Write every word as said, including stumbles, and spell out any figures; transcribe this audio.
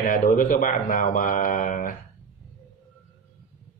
Là đối với các bạn nào mà.